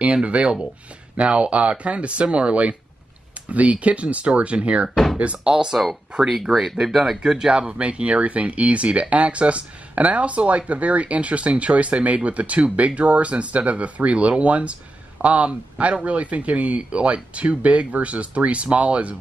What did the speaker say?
and available. Now, kind of similarly, the kitchen storage in here is also pretty great. They've done a good job of making everything easy to access. And I also like the very interesting choice they made with the two big drawers instead of the three little ones. I don't really think any, like, two big versus three small is